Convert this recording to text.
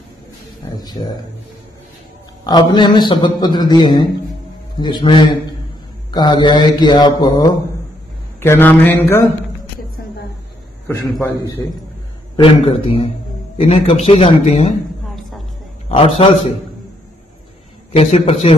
अच्छा, आपने हमें शपथ पत्र दिए हैं जिसमें कहा गया है कि आप, क्या नाम है इनका? कृष्णपाल जी से प्रेम करती हैं। इन्हें कब से जानती हैं? 8 साल से। 8 साल से। कैसे परिचय?